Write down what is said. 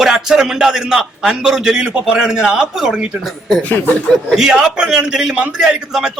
ഒരക്ഷരം മിണ്ടാതിരുന്ന അൻവറും ജലീലും ഇപ്പൊ പറയാണ് ഞാൻ ആപ്പ് തുടങ്ങിയിട്ടുണ്ട്. ഈ ആപ്പ് കാണും ജലീൽ മന്ത്രിയായിരിക്കുന്ന സമയത്ത്.